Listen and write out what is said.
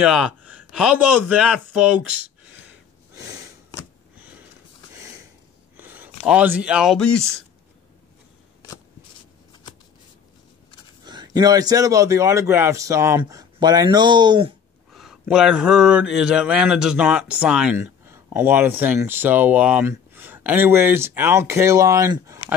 How about that, folks? Ozzie Albies. You know, I said about the autographs, but I know what I heard is Atlanta does not sign a lot of things. So, anyways, Al Kaline.